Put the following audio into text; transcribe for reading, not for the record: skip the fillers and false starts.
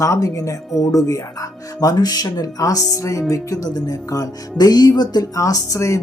നാം ഇങ്ങനെ ഓടുകയാണ്. മനുഷ്യനിൽ ആശ്രയം വെക്കുന്നതിനേക്കാൾ ദൈവത്തിൽ ആശ്രയം.